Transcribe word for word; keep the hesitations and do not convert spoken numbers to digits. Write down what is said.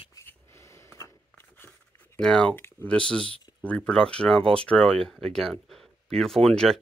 Now, this is reproduction of Australia again. Beautiful injected.